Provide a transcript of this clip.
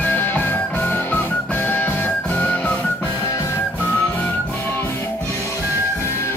(no speech)